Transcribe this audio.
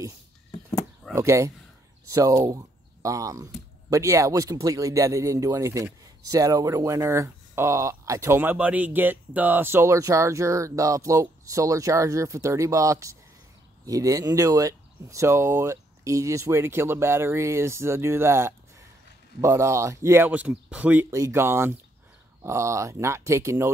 Right. Okay? So, but yeah, it was completely dead. It didn't do anything. Sat over the winter. I told my buddy get the solar charger, the float solar charger for 30 bucks. He didn't do it. So easiest way to kill the battery is to do that. But yeah, it was completely gone. Not taking no